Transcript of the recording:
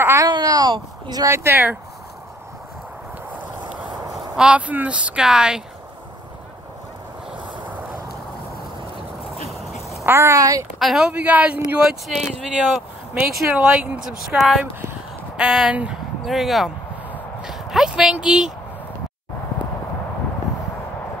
I don't know. He's right there. Off in the sky. Alright, I hope you guys enjoyed today's video. Make sure to like and subscribe. And there you go. Hi, Frankie.